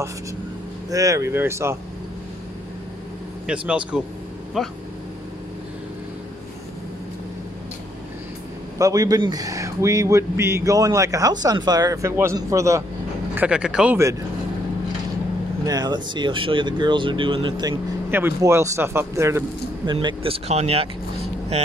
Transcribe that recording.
Very, very soft. It smells cool. Wow. But we would be going like a house on fire if it wasn't for the COVID. Now, let's see, I'll show you the girls are doing their thing. Yeah, we boil stuff up there and make this cognac.